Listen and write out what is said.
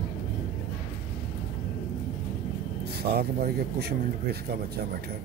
7 बज के कुछ मिनट पे इसका बच्चा बैठा है।